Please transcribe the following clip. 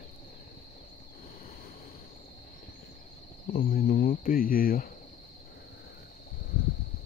Não, mas não eu peguei, ó.